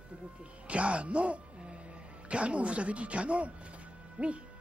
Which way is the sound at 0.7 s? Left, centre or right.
Right.